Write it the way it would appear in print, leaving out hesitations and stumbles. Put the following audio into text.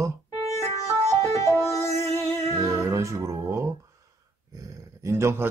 예, 이런 식으로 인정사.